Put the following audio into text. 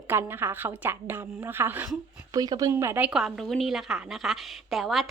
กันนะคะ เขาจะดำนะคะ ปุ้ยก็เพิ่งมาได้ความรู้นี่แหละค่ะนะคะ แต่ว่า